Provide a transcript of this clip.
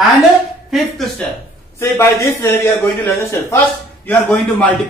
And fifth step. See, by this way we are going to learn the step. First, you are going to multiply.